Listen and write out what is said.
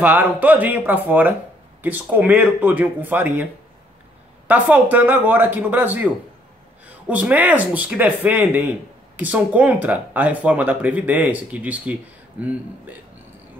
Levaram todinho para fora, que eles comeram todinho com farinha. Tá faltando agora aqui no Brasil. Os mesmos que defendem, que são contra a reforma da Previdência, que diz que